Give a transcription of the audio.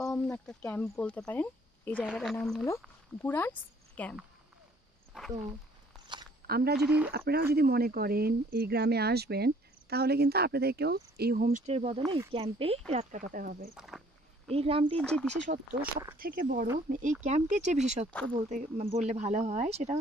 একটা ক্যাম্প বলতে পারেন। এই জায়গাটার নাম হলো গুরান্স ক্যাম্প। তো আপনারাও যদি মনে করেন এই গ্রামে আসবেন, তাহলে কিন্তু আপনাদেরকেও এই হোমস্টের বদলে এই ক্যাম্পেই রাত কাটাতে হবে। এই গ্রামটির যে বিশেষত্ব সব থেকে বড়, মানে এই ক্যাম্পটির যে বিশেষত্ব বললে ভালো হয়, সেটা।